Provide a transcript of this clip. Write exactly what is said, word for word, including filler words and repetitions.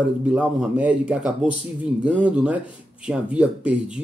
Do Belal Muhammad, que acabou se vingando, né? Tinha havia perdido.